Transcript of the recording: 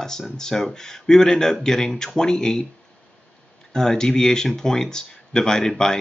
Lesson. So we would end up getting 28 deviation points divided by